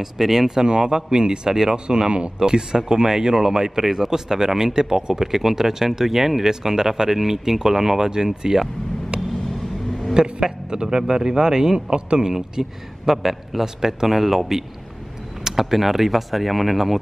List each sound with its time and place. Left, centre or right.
0.0 s speech: centre
0.7 s a man's voice: right
2.0 s speech: right
2.3 s a man's voice: right
9.1 s vehicle: right
10.1 s a man's voice: right
12.5 s a man's voice: centre
14.0 s speech: centre